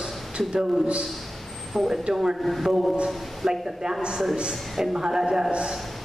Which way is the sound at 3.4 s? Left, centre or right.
Centre.